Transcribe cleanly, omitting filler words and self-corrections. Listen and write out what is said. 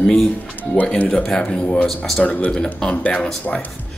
Me, what ended up happening was I started living an unbalanced life.